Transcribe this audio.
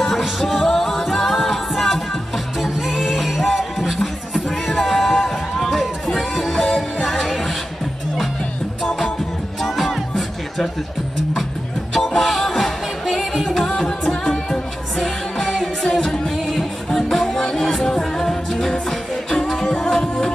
Oh, don't stop believing. This is thriller, thriller night. Can't touch this. Hurt me, baby, one more time. Say my name, say my name. When no one is around you, say that I love you.